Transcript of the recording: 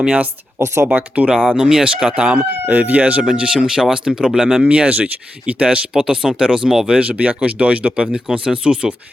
Natomiast osoba, która no, mieszka tam, wie, że będzie się musiała z tym problemem mierzyć. I też po to są te rozmowy, żeby jakoś dojść do pewnych konsensusów.